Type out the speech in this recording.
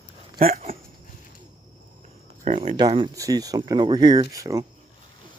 Now, apparently Diamond sees something over here, so.